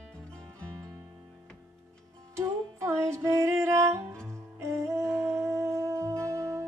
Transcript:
Tú veitst betur enn eg.